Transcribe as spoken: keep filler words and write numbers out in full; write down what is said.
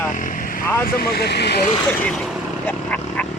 आज मग ती वळून गेली.